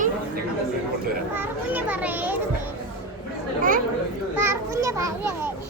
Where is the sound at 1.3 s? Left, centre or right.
Centre.